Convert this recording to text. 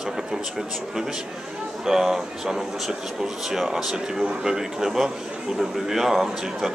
საქართველოს ხელისუფლების და სანამ რუსეთის პოზიცია ასეთივე ურყევი იქნება, ბუნებრივია ამ ძირითად.